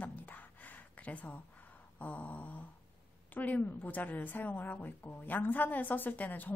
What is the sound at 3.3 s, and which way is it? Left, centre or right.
A woman's voice, left.